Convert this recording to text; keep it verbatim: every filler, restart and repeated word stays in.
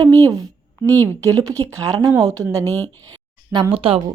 మీ నీ గెలుపుకి కారణం అవుతుందని నమ్ముతావు.